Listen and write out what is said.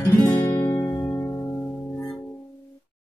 (no speech)